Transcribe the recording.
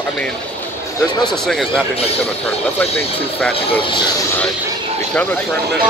I mean, there's no such thing as not being able to come to a tournament. That's like being too fat to go to the gym, all right? You come to a tournament.